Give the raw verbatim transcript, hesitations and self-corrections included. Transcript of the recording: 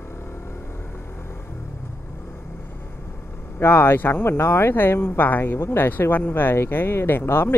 Rồi sẵn mình nói thêm vài vấn đề xoay quanh về cái đèn đóm đi.